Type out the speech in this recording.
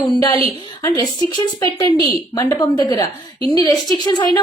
ఉండాలి అని రెస్ట్రిక్షన్స్ పెట్టండి మండపం దగ్గర. ఇన్ని రెస్ట్రిక్షన్స్ అయినా.